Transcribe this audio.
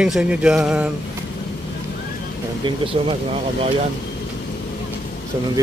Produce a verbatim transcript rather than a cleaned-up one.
Sa inyo dyan. And thank you so much, mga kabayan. So nandito